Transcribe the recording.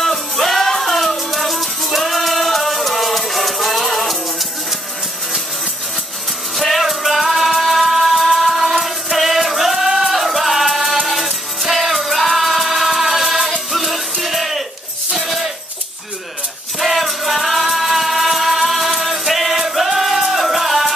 Terrorize, terrorize, terrorize the city, city, city. Terrorize, terrorize.